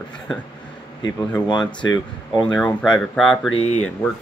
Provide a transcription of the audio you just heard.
People who want to own their own private property and work.